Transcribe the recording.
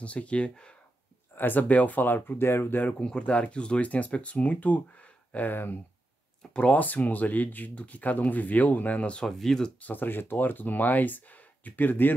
Não sei o quê. A Isabel falar pro Daryl, o Daryl concordar que os dois têm aspectos muito próximos ali do que cada um viveu, né, na sua vida, sua trajetória e tudo mais, de perder.